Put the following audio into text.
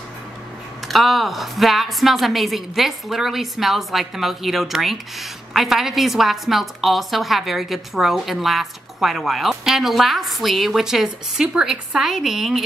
Oh, that smells amazing. This literally smells like the mojito drink. I find that these wax melts also have very good throw and last quite a while. And lastly, which is super exciting,